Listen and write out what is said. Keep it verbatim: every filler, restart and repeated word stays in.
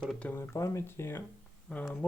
Оперативної пам'яті. Е,